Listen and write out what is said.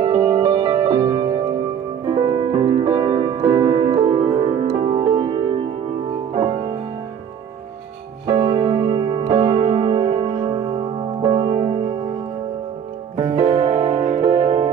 (no speech)